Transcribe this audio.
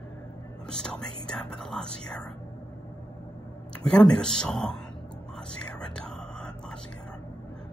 I'm still making time for the La Sierra. We gotta make a song. La Sierra time, La Sierra.